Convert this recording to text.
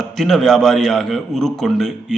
ரத்தின வியாபாரியாக உருக்கொண்டு.